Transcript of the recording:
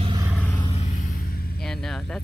And that's